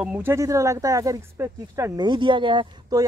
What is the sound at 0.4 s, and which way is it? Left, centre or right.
Speech, right.